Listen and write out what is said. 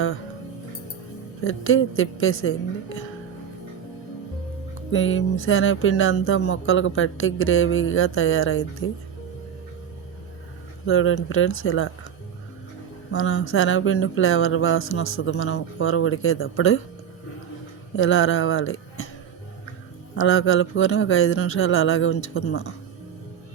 పెట్టి తిప్పేసేయండి. ఈ శనగపిండి అంతా ముక్కలకు పట్టి గ్రేవీగా తయారైద్ది. చూడండి ఫ్రెండ్స్, ఇలా మనం శనగపిండి ఫ్లేవర్ వాసన వస్తుంది మనం కూర ఉడికేటప్పుడు. ఇలా రావాలి. అలా కలుపుకొని ఒక 5 నిమిషాలు అలాగే ఉంచుకుందాం.